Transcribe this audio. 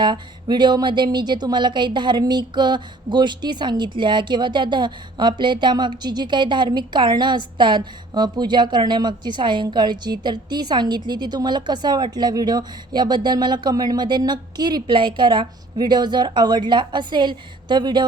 व्हिडिओमध्ये मी जे तुम्हाला काही धार्मिक गोष्टी सांगितल्या किंवा आपले त्यामागची जी काही धार्मिक कारणं असतात पूजा करण्यामागची सायंकाळची, तर ती सांगितली, ती तुम्हाला कसा वाटला व्हिडिओ याबद्दल मला कमेंटमध्ये नक्की रिप्लाय करा. व्हिडिओ जर आवडला असेल तर व्हिडिओ.